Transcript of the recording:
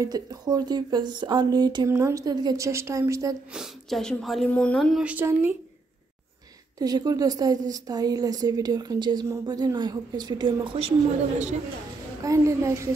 خوردی، بس آلی تایم نان شده دیگه، چاشت تایم شده، جای شم خالی، مو نان نوش جان نی. تشکر دوستای عزیز، تا ای لحظه ویدیو قنجی از ما بودین. I hope که از ویدیو ما خوش آمده باشه. Kindly like.